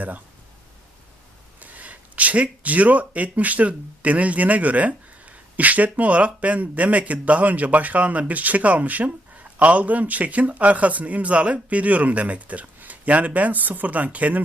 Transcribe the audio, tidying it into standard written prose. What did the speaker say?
Lira. Çek ciro etmiştir denildiğine göre işletme olarak ben demek ki daha önce başkalarından bir çek almışım. Aldığım çekin arkasını imzalayıp veriyorum demektir. Yani ben sıfırdan kendim